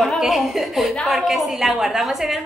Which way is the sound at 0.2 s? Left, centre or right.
Centre.